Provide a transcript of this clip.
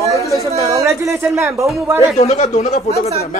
Congratulation ma'am, बहु मुबारक। दोनों का फोटो करना।